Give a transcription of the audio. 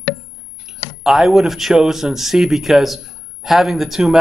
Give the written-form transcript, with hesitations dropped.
I would have chosen C because having the two